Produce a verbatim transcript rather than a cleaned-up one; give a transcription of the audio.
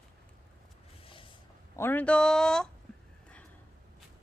오늘도.